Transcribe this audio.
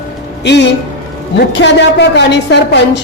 E मुख्याध्यापक आणि सरपंच.